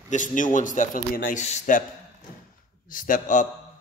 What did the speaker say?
This new one's definitely a nice step up.